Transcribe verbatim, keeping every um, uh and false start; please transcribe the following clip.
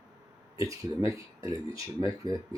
Etkilemek, ele geçirmek ve